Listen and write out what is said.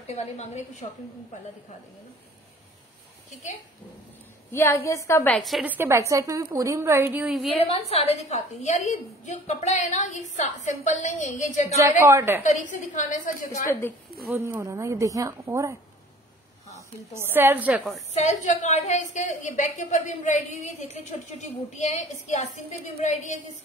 वाले मांग रहे हैं, शॉपिंग वाला दिखा देंगे ना, ठीक है। ये आ गया इसका बैक साइड। इसके बैक साइड पे भी पूरी एम्ब्रॉयडरी हुई हुई है। सारे दिखाती हूँ यार। ये जो कपड़ा है ना, ये सिंपल नहीं है, ये जैकार्ड है। करीब से दिखाना है जैकार्ड। वो नहीं हो रहा ना, ये देखें हो रहा है। हाँ, फील तो self jacquard, self jacquard है इसके। ये बैक के ऊपर भी एम्ब्रॉयडरी हुई है, देख ले छोटी छोटी बूटियां हैं। इसकी आस्तीन पे भी एम्ब्रॉयडरी है।